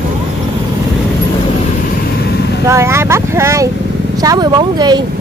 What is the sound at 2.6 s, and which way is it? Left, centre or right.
Speech, centre.